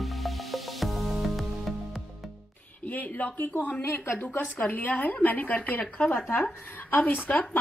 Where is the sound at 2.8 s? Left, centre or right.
Left.